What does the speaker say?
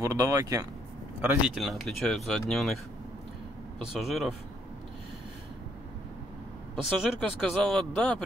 Вурдалаки разительно отличаются от дневных пассажиров. Пассажирка сказала, да,